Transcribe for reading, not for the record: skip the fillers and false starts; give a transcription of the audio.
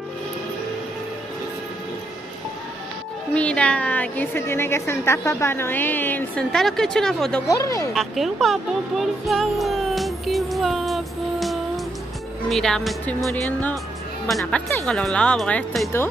Mira, aquí se tiene que sentar Papá Noel. Sentaros que he hecho una foto, corre. Ah, qué guapo, por favor, qué guapo. Mira, me estoy muriendo. Bueno, aparte de con los globos, esto y todo.